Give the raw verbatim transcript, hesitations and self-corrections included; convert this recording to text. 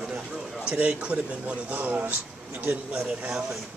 Today could have been one of those. We didn't let it happen.